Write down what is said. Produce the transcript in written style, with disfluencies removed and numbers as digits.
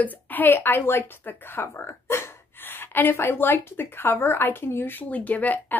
Hey, I liked the cover. And if I liked the cover, I can usually give it at